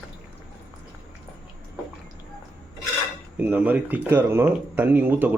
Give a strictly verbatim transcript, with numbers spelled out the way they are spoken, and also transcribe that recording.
இந்த மாதிரி திக்காக இருக்கணும், தண்ணி ஊற்றக்கூடாது.